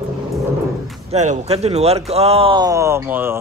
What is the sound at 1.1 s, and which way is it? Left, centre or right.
Speech, right.